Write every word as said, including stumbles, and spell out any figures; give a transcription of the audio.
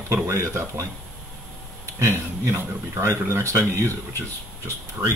put away at that point. And, you know, it'll be dry for the next time you use it, which is just great.